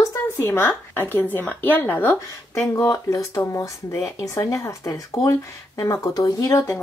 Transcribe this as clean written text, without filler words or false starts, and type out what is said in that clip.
Justo encima, aquí encima y al lado, tengo los tomos de Insomnia's After School, de Makoto Ojiro. Tengo